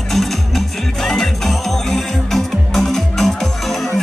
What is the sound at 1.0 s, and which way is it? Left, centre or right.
Music, centre.